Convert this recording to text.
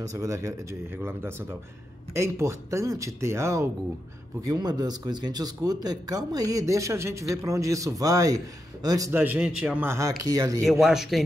Essa coisa de regulamentação e tal. É importante ter algo, porque uma das coisas que a gente escuta é: calma aí, deixa a gente ver para onde isso vai, antes da gente amarrar aqui e ali. Eu acho que é.